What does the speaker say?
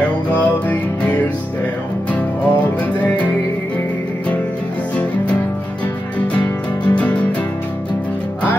Down all the years, down all the days.